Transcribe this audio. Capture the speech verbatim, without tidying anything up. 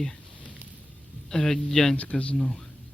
Радянська знов.